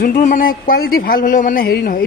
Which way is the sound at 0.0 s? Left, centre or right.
Left.